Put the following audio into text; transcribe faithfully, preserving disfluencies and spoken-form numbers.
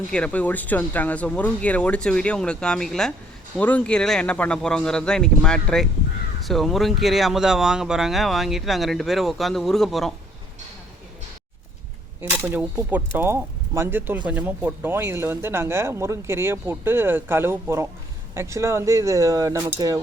முருங்கைக்கீரை போய் ஒடிச்சிட்டு வந்துட்டாங்க. ஸோ முருங்கைக்கீரை ஒடிச்ச வீடியோ உங்களுக்கு காமிக்கல. முருங்கைக்கீரையில் என்ன பண்ண போகிறோங்கிறது தான் இன்றைக்கி மேட்ரே. ஸோ முருங்கைக்கீரையை அமுதா வாங்க போகிறாங்க. வாங்கிட்டு நாங்கள் ரெண்டு பேரும் உட்காந்து உருக போகிறோம். இதில் கொஞ்சம் உப்பு போட்டோம், மஞ்சத்தூள் கொஞ்சமும் போட்டோம். இதில் வந்து நாங்கள் முருங்கைக்கீரையை போட்டு கழுவ போகிறோம். ஆக்சுவலாக வந்து இது நமக்கு.